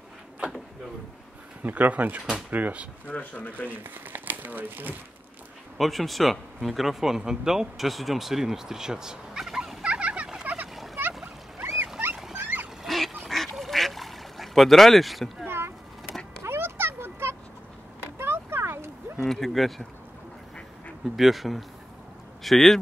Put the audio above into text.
Давай. Микрофончик вам привез. Хорошо, наконец. Давайте. В общем, все. Микрофон отдал. Сейчас идем с Ириной встречаться. Подрались, что ли? Да. Они вот так вот как толкались. Нифига себе. Бешеный. Еще есть?